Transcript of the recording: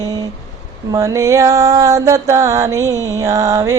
મને યાદ તારી આવે.